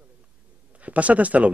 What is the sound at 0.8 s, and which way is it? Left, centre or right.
Speech, right.